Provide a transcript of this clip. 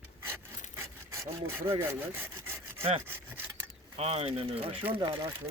Tam motora gelmez. Heh. Aynen öyle. Ha şunu da al, ha şunu.